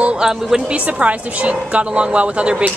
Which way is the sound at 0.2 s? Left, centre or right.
Centre.